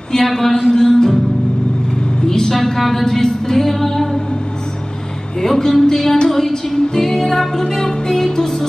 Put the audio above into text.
E agora andando, encharcada de estrelas, eu cantei a noite inteira pro meu peito.